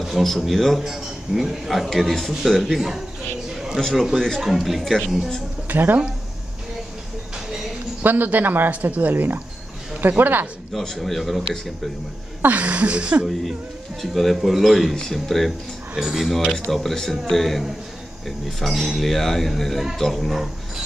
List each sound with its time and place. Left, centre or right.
0.0 s speech: centre
5.7 s speech: right
8.0 s speech: right
10.8 s speech: centre
12.4 s speech: right
14.0 s speech: centre